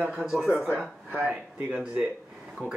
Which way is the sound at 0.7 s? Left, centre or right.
Right.